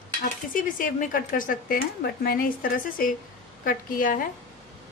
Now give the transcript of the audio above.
आप किसी भी शेप में कट कर सकते हैं, बट मैंने इस तरह से कट किया है।